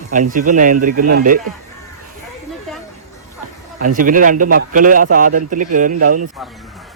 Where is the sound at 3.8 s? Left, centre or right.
Right.